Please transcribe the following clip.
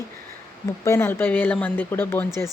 30-40 వేల మంది కూడా భోంచేస్తారు.